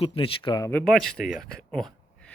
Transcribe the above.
Кутничка. Ви бачите як? О.